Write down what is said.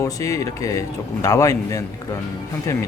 이렇게 조금 나와 있는 그런 형태입니다.